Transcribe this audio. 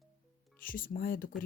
Щось має докорінно.